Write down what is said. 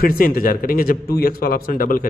फिर से इंतजार करेंगे, जब 2x वाला ऑप्शन डबल।